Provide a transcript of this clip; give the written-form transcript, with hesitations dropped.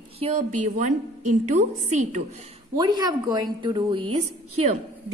Here B1 into C2. What you have going to do is here.